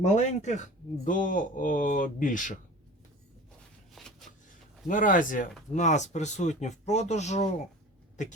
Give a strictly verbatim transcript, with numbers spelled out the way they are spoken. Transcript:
Маленьких до о, більших. Наразі в нас присутні в продажу.